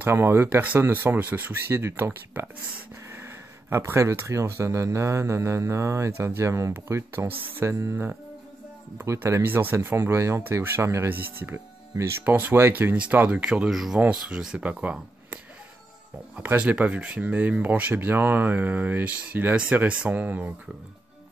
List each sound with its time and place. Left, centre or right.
0.1 s speech: right
9.4 s speech: right
11.1 s speech: right
12.9 s speech: centre
13.7 s speech: centre
16.4 s speech: right